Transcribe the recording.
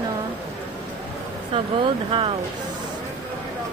No? Sa Gold House.